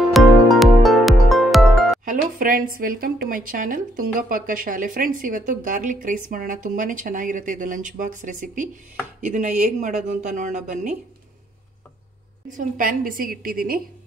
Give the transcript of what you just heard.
Hello friends, welcome to my channel Tunga Pakashale. Friends, ಇವತ್ತು garlic rice ಮಾಡೋಣ. ತುಂಬಾ ಚೆನ್ನಾಗಿರುತ್ತೆ ಇದು lunch box recipe. ಇದನ್ನು ಹೇಗೆ ಮಾಡೋದು ಅಂತ ನೋಡೋಣ ಬನ್ನಿ. ಫ್ರೆಂಡ್ಸ್, ಒಂದು ಪ್ಯಾನ್ ಬಿಸಿಗೆ ಇಟ್ಟಿದ್ದೀನಿ.